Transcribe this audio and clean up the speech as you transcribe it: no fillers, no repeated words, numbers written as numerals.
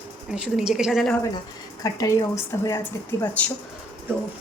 মানে শুধু নিজেকে সাজালে হবে না, খাটটার এই অবস্থা হয়ে আছে দেখতেই পাচ্ছ। তো।